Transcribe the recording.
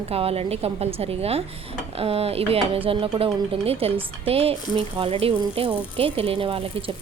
కావాలండి కంపల్సరీగా. ఇవి అమెజాన్లో కూడా ఉంటుంది. తెలిస్తే మీకు ఆల్రెడీ ఉంటే ఓకే, తెలియని వాళ్ళకి.